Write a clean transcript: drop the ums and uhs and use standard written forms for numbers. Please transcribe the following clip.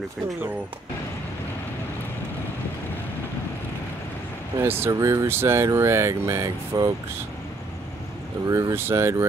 Under control. That's the Riverside Ragmag, folks. The Riverside